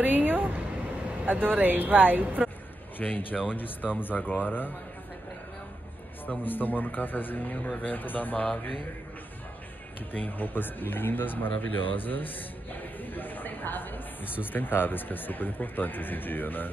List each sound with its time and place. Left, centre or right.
0.0 s a sound: right
1.2 s speech: right
3.0 s speech: left
6.4 s speech: left
10.1 s speech: left
13.0 s a sound: left
14.4 s speech: left